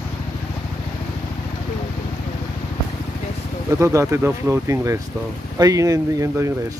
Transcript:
Ito dati daw floating resto. Ay, yan daw yung resto.